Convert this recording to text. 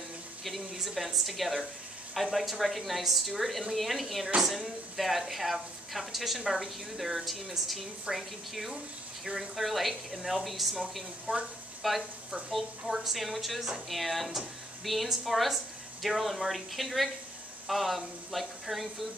Getting these events together. I'd like to recognize Stuart and Leanne Anderson that have Competition Barbecue. Their team is Team Frankie Q here in Clear Lake, and they'll be smoking pork butt for pulled pork sandwiches and beans for us. Daryl and Marty Kendrick like preparing food.